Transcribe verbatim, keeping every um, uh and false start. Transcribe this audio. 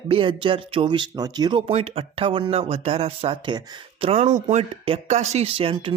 બે હજાર ચોવીસનો zero point અઠ્ઠાવનના વધારા સાથે ત્રાણું પોઈન્ટ એકાસી સેન્ટની.